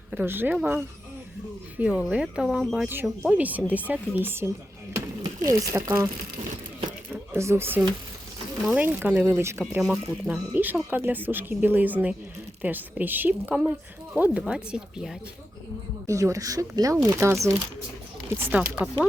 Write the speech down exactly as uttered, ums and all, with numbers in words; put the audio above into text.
Рожева, фіолетова, бачу, по вісімдесят вісім. І ось така зовсім маленька, невеличка прямокутна вішалка для сушки білизни, теж з прищіпками по двадцять п'ять. Йоршик для унітазу. Підставка.